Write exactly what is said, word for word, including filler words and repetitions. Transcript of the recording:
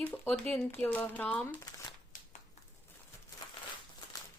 Один кілограм.